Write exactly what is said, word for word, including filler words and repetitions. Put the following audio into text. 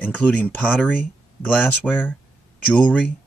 Including pottery, glassware, jewelry,